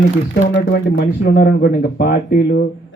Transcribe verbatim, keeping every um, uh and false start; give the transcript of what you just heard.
నీకు ఇష్టం ఉన్నటువంటి మనుషులు ఉన్నారనుకోండి, ఇంకా పార్టీలు.